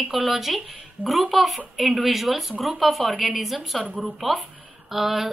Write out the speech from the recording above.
Ecology, group of individuals, group of organisms or group of